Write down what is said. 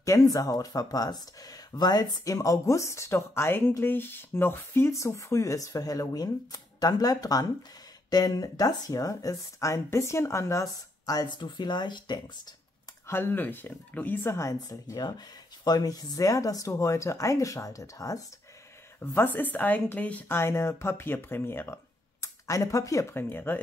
Gänsehaut verpasst, weil es im August doch eigentlich noch viel zu früh ist für Halloween? Dann bleib dran, denn das hier ist ein bisschen anders, als du vielleicht denkst. Hallöchen, Luise Heinzel hier. Ich freue mich sehr, dass du heute eingeschaltet hast. Was ist eigentlich eine Papierpremiere? Eine Papierpremiere